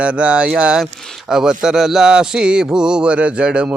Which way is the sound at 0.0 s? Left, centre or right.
Centre.